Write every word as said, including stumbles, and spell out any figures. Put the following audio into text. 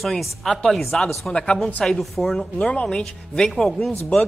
Atualizadas, quando acabam de sair do forno, normalmente vem com alguns bugs.